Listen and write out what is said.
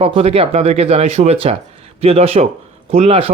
পক্ষ থেকে আপনাদেরকে জানাই শুভেচ্ছা। প্রিয় দর্শক, খুলনা।